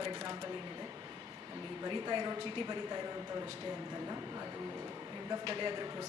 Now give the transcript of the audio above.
Example ಏನಿದೆ, ಅಲ್ಲಿ ಬರೀತಾ ಇರೋ, ಚೀಟಿ ಬರೀತಾ ಇರೋವಂಥವ್ರಷ್ಟೇ ಅಂತಲ್ಲ, ಅದು end of the day ಅದರ.